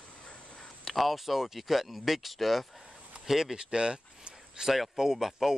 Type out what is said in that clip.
Also, if you're cutting big stuff, heavy stuff, say a 4x4,